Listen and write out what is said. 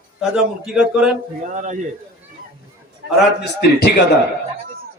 তাজামুল কি কাজ করেন? রাজমিস্ত্রি, ঠিকাদার।